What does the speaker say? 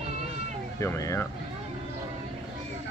Più o meno.